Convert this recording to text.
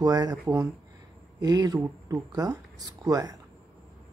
Square upon a root 2 का square.